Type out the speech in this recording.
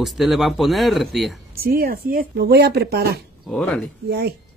Usted le va a poner, tía. Sí, así es. Lo voy a preparar. Órale. Y ahí.